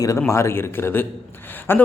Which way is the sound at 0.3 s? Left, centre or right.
Left.